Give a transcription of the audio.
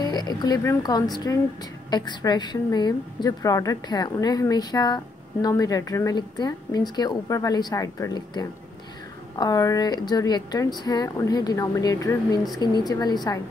Equilibrium constant expression में जो product है उन्हें हमेशा नोमिनेटर में लिखते हैं, मीन्स के ऊपर वाली साइड पर लिखते हैं, और जो रिएक्टेंट्स हैं उन्हें डिनोमिनेटर मीन्स के नीचे वाली साइड।